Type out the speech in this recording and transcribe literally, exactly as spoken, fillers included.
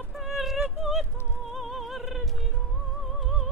Per buttarmi.